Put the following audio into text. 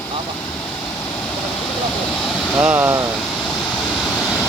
ஆ.